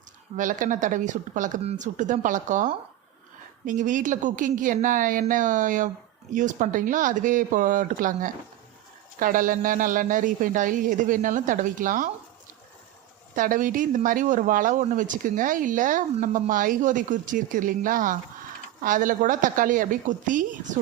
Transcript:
விளக்கெண்ணெய் தடவி சுட்டு பழக்கம், சுட்டு தான் பழக்கம். நீங்கள் வீட்டில் குக்கிங்க்கு என்ன எண்ணெய் யூஸ் பண்ணுறீங்களோ அதுவே போட்டுக்கலாங்க. கடலெண்ணெய், நல்லெண்ணெய், ரீஃபைண்ட் ஆயில் எது வேணாலும் தடவிக்கலாம். தடவிட்டு இந்த மாதிரி ஒரு வலை ஒன்று வச்சுக்கோங்க. இல்லை நம்ம ஐகோதி குச்சி இருக்குது இல்லைங்களா, அதில் கூட தக்காளி அப்படியே குத்தி.